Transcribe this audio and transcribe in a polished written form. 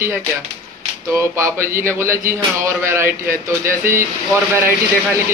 है क्या? तो पापा जी ने बोला जी हाँ और वैरायटी है। तो जैसे ही और वैरायटी दिखाने के